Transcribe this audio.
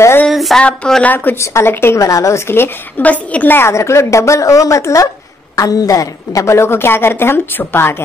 Girls आप ना कुछ अलग ट्रिक बना लो उसके लिए, बस इतना याद रख लो, डबल ओ मतलब अंदर, डबल ओ को क्या करते हैं हम, छुपा के।